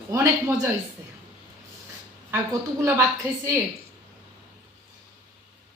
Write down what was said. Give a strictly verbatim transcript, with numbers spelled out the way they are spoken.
অনেক মজা হয়েছে। আর কতগুলো ভাত খাইছি।